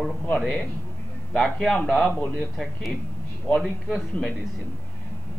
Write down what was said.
করে তাকে আমরা বলে থাকি পলিক্রেস্ট মেডিসিন।